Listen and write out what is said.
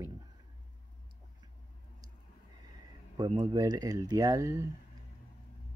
Podemos ver el dial.